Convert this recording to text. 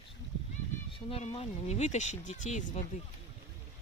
Все нормально. Не вытащить детей из воды.